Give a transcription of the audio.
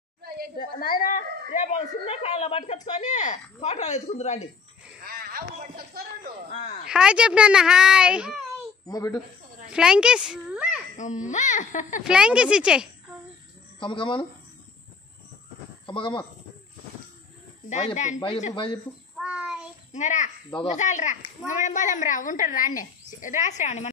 నాయనా రేపు చిన్న కాళ్ళ పట్టుకొచ్చుకొని ఫోటోలు ఎత్తుకుంది రండి. హాయ్ చెప్పు నాన్న, హాయ్. అమ్మ బిడ్డు. Flying kiss, flying kiss ఇచ్చే. కమ్మ కమ్మను కమ్మ కమ్మ. బాయ్ చెప్పు, బాయ్ చెప్పు, బాయ్ చెప్పు. రా రా, మనం పోదాం రా, ఉంటారు రాండి, రా శ్రావణి.